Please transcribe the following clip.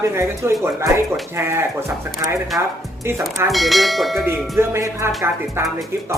ยังไงก็ช่วยกดไลค์กดแชร์กด Subscribe นะครับ ที่สำคัญอย่าลืมกดกระดิ่งเพื่อไม่ให้พลาดการติดตามในคลิปต่อ